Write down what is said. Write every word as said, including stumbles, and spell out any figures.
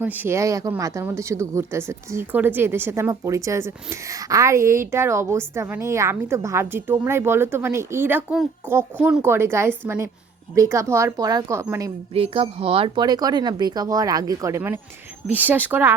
সেয়াই এখন মাথার মধ্যে শুধু ঘুরতেছে, কী করে যে এদের সাথে আমার পরিচয় হয়েছে। আর এইটার অবস্থা, মানে আমি তো ভাবছি তোমরাই বলো তো, মানে এইরকম কখন করে গাইস? মানে ব্রেকআপ হওয়ার পর আর মানে ব্রেকআপ হওয়ার পরে করে না ব্রেকআপ হওয়ার আগে করে, মানে বিশ্বাস করা।